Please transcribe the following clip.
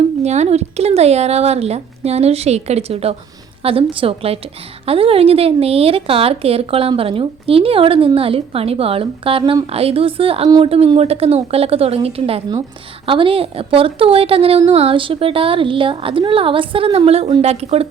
ഞാൻ ഒരിക്കലും തയ്യാറാവാറില്ല. ഞാനൊരു ഷേക്ക് അടിച്ചു കേട്ടോ, അതും ചോക്ലേറ്റ്. അത് കഴിഞ്ഞതേ നേരെ കാർ കയറിക്കോളാൻ പറഞ്ഞു. ഇനി അവിടെ നിന്നാൽ പണി പാളും. കാരണം ഐദൂസ് അങ്ങോട്ടും ഇങ്ങോട്ടൊക്കെ നോക്കലൊക്കെ തുടങ്ങിയിട്ടുണ്ടായിരുന്നു. അവന് പുറത്ത് പോയിട്ട് അങ്ങനെ ഒന്നും ആവശ്യപ്പെടാറില്ല. അതിനുള്ള അവസരം നമ്മൾ ഉണ്ടാക്കി.